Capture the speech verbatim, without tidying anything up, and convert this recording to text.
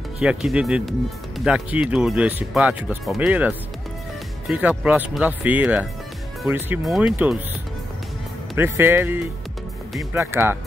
Que aqui de, de, daqui do, desse Pátio das Palmeiras fica próximo da feira. Por isso que muitos preferem vir para cá.